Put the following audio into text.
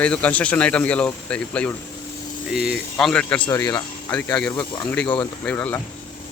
ಇದು ಕನ್ಸ್ಟ್ರಕ್ಷನ್ ಐಟಮ್ಗೆಲ್ಲ ಹೋಗುತ್ತೆ ಈ ಪ್ಲೈವುಡ್, ಈ ಕಾಂಕ್ರೀಟ್ ಕಟ್ಸೋರಿಗೆಲ್ಲ. ಅದಕ್ಕೆ ಆಗಿರಬೇಕು, ಅಂಗಡಿಗೆ ಹೋಗುವಂಥ ಪ್ಲೈವುಡ್ ಅಲ್ಲ.